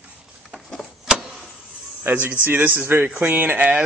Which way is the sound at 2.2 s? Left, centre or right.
Right.